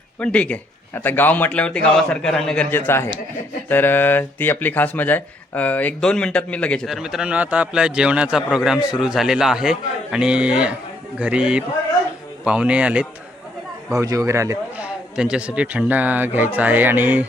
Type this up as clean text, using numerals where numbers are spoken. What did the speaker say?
पण ठीक आहे, आता गाव म्हटल्यावरती गावासारखं राहणं गरजेचं आहे. तर ती आपली खास मजा आहे. एक दोन मिनटात मी लगेच येतो. तर मित्रांनो, आता आपला जेवणाचा प्रोग्राम सुरू झालेला आहे आणि घरी पाहुणे आलेत, भाऊजी वगैरे आलेत, त्यांच्यासाठी थंडा घ्यायचा आहे आणि.